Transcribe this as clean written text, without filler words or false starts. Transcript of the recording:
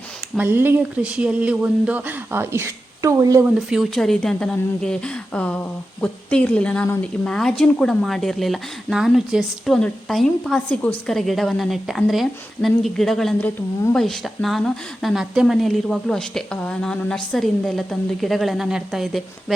ಮಲ್ಲಿಗೆ ಕೃಷಿಯಲ್ಲಿ ಒಂದು ಇಷ್ಟು ಒಳ್ಳೆಯ ಒಂದು ಫ್ಯೂಚರ್ ಇದೆ ಅಂತ ನನಗೆ ಗೊತ್ತೇ ಇರಲಿಲ್ಲ. ನಾನೊಂದು ಇಮ್ಯಾಜಿನ್ ಕೂಡ ಮಾಡಿರಲಿಲ್ಲ. ನಾನು ಜಸ್ಟ್ ಒಂದು ಟೈಮ್ ಪಾಸಿಗೋಸ್ಕರ ಗಿಡವನ್ನು ನೆಟ್ಟೆ. ಅಂದರೆ ನನಗೆ ಗಿಡಗಳಂದರೆ ತುಂಬ ಇಷ್ಟ. ನಾನು ನನ್ನ ಅತ್ತೆ ಮನೆಯಲ್ಲಿರುವಾಗಲೂ ಅಷ್ಟೇ, ನಾನು ನರ್ಸರಿಯಿಂದ ಎಲ್ಲ ತಂದು ಗಿಡಗಳನ್ನು ನೆಡ್ತಾ ಇದ್ದೆ.